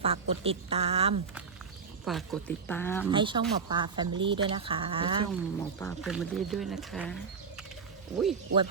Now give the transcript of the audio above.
ฝากกดติดตาม ฝากกดติดตาม ให้ช่องหมอปลาแฟมิลี่ด้วยนะคะ ให้ช่องหมอปลาแฟมิลี่ด้วยนะคะ อุ้ย อวย